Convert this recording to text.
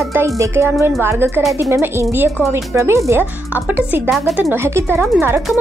72 යනුවෙන් වර්ග කර ඇති මෙම ඉන්දීය කොවිඩ් ප්‍රභේදය අපට සිතාගත නොහැකි තරම් නරකම.